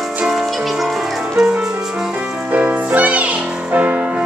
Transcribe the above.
Snoopy, over here. Swing!